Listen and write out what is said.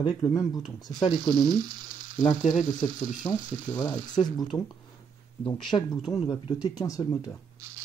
Avec le même bouton. C'est ça l'économie. L'intérêt de cette solution, c'est que voilà, avec 16 boutons, donc chaque bouton ne va piloter qu'un seul moteur.